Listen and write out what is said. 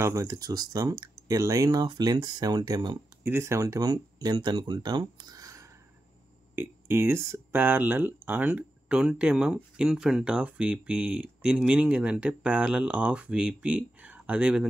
Problem అయితే చూస్తాం. A line of length 70 mm, ఇది 70 mm లెంత్ అనుకుంటాం, is parallel and 20 mm in front of VP. దీని meaning ఏంటంటే parallel of VP, అదేవిధంగా.